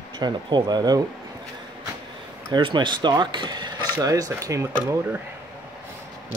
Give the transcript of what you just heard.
Trying to pull that out. There's my stock size that came with the motor.